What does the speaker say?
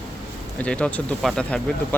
এই যে এটা হচ্ছে দোপাট্টা থাকবে।